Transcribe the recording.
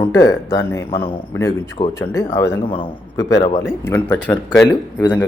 ఉంటే దాన్ని మనం వినియోగించుకోవచ్చు అండి. ఆ విధంగా మనం ప్రిపేర్ అవ్వాలి. ఎందుకంటే పచ్చిమిరపకాయలు ఈ విధంగా.